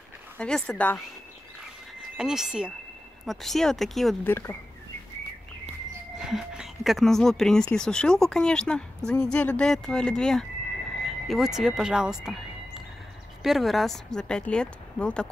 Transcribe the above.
Навесы, да. Они все. Вот все вот такие вот в дырках. И как назло перенесли сушилку, конечно, за неделю до этого или две. И вот тебе, пожалуйста. Первый раз за 5 лет был такой.